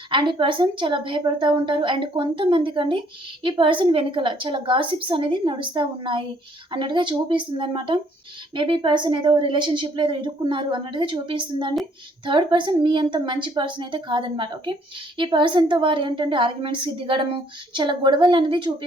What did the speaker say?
And ఈ person చాలా భయపడుతూ ఉంటారు. అండ్ కొంతమందికండి ఈ పర్సన్ వెనుకల చాలా గాసిప్స్ అనేది నడుస్తూ ఉన్నాయి అన్నట్టుగా చూపిస్తుంది అనమాట. మేబీ ఈ పర్సన్ ఏదో రిలేషన్షిప్లో ఏదో ఇరుక్కున్నారు అన్నట్టుగా చూపిస్తుందండి. థర్డ్ పర్సన్ మీ అంత మంచి పర్సన్ అయితే కాదనమాట. ఓకే, ఈ పర్సన్తో వారు ఏంటంటే ఆర్గ్యుమెంట్స్కి దిగడము, చాలా గొడవలు అనేది.